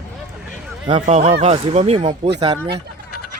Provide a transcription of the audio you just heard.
มาเฝ้าเฝ้าเฝ้าสิบ่มีหมองปูสัตว์ไหม